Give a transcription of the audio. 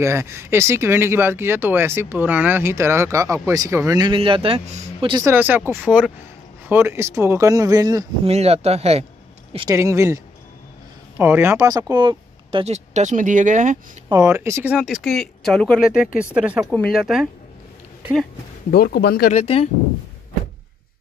गया है। एसी की विंड की बात की जाए तो ऐसी पुराना ही तरह का आपको एसी का विंड मिल जाता है। कुछ इस तरह से आपको four spoken wheel मिल जाता है, स्टीयरिंग व्हील। और यहाँ पास आपको टच में दिए गए हैं। और इसी के साथ इसकी चालू कर लेते हैं किस तरह से आपको मिल जाता है। ठीक है, डोर को बंद कर लेते हैं।